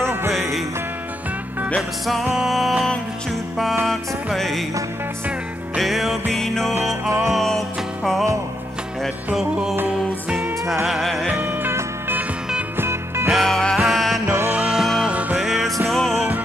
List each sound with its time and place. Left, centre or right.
0.0 s music: right
0.3 s music: centre
1.8 s music: centre
3.8 s music: centre
5.8 s music: centre
9.3 s music: centre
10.9 s music: centre
11.2 s music: right
12.7 s music: right
13.3 s music: centre
14.2 s music: right
14.7 s music: centre
15.0 s music: right
15.3 s music: centre